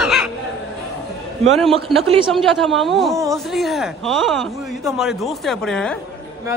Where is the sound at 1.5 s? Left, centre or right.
Centre.